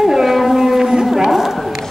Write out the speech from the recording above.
On y va.